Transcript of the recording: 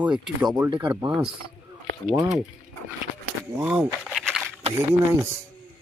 একটি double decker bus. Wow wow, very nice.